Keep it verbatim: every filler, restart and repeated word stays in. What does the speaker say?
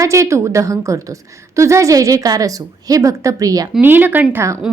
तू दहन करतोस. तुझा जय जयकार असो हे भक्तप्रिया नीलकंठा.